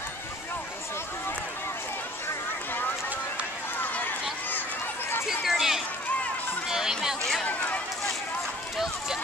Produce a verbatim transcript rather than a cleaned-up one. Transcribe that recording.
Two thirty. Milk. Milk.